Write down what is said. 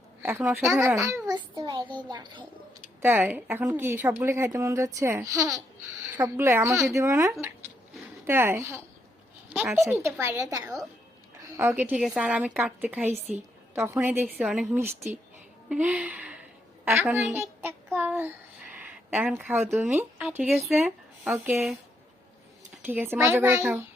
এখন অসাধারণ। আমি বুঝতে পারি না খাই। তাই এখন কি সবগুলো খাইতে মন যাচ্ছে? হ্যাঁ। সবগুলো আমাকে দিবা না? তাই? হ্যাঁ। আচ্ছা। নিতে পারো দাও। ওকে ঠিক আছে। আর আমি কাটতে খাইছি, তখনই দেখছি অনেক মিষ্টি। এখন এখন খাও তুমি, ঠিক আছে? ওকে ঠিক আছে, মজা করে খাও।